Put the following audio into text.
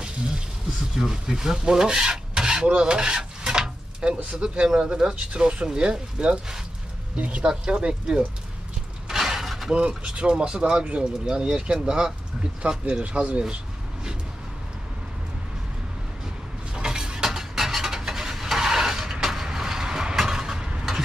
Isıtıyoruz tekrar. Bunu burada da hem ısıtıp hem de biraz çıtır olsun diye biraz 1-2 dakika bekliyor. Bunun çıtır olması daha güzel olur. Yani yerken daha bir tat verir, haz verir.